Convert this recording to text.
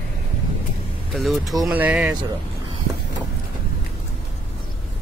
ဘယ်လိုထိုးမလဲဆိုတော့။